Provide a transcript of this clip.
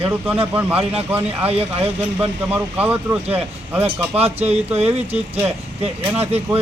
ખેડૂતોને પણ મારી નાખવાની આ એક આયોજન બંધ તમારું કાવતરું છે. હવે કપાસ છે એ તો એવી ચીજ છે કે એનાથી કોઈ